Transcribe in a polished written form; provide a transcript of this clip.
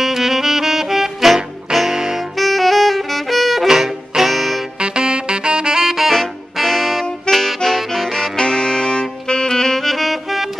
(no speech)